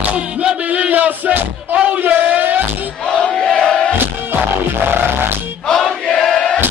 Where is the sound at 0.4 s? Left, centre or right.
Right.